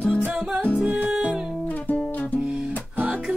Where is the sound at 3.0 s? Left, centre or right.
Right.